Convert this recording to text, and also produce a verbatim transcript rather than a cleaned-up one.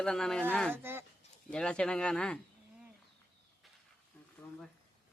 ನನಗನ ಜಗಳ ಸೆಡಂಗಾನ. ತಗೊಂಬ.